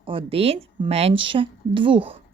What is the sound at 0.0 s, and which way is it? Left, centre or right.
Speech, right.